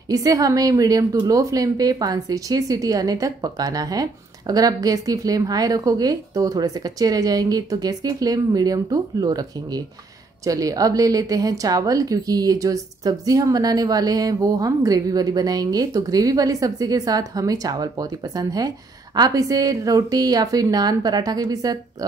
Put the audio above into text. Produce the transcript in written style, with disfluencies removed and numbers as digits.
इसे हमें medium to low flame पे 5 से 6 सीटी आने तक पकाना है। अगर आप गैस की फ्लेम हाई रखोगे तो थोड़े से कच्चे रह जाएंगे, तो गैस की flame medium to low रखेंगे। चलिए अब ले लेते हैं चावल, क्योंकि ये जो सब्ज़ी हम बनाने वाले हैं वो हम ग्रेवी वाली बनाएंगे। तो ग्रेवी वाली सब्ज़ी के साथ हमें चावल बहुत ही पसंद है। आप इसे रोटी या फिर नान पराठा के भी साथ